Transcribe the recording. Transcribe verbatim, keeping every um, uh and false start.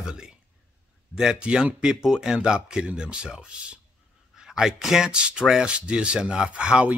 That young people end up killing themselves. I can't stress this enough, how